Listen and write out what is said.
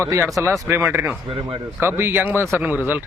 ಮತ್ತು ಎರಡು ಸಲ ಸ್ಪ್ರೇ ಮಾಡ್ರಿ ನೀವು? ಬೇರೆ ಮಾಡಿ. ಕಬ್ಬು ಈಗ ಹೆಂಗ್ ಬಂದ ಸರ್ ನಿಮ್ಗೆ ರಿಸಲ್ಟ್?